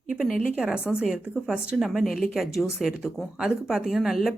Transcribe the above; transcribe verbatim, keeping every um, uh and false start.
இப்போ நெல்லிக்காய் ரசம் செய்கிறதுக்கு ஃபஸ்ட்டு நம்ம நெல்லிக்காய் ஜூஸ் எடுத்துக்குவோம். அதுக்கு பார்த்திங்கன்னா நல்ல